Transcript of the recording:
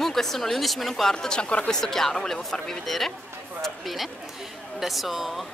Comunque sono le 11 meno un quarto, c'è ancora questo chiaro, volevo farvi vedere. Bene, adesso.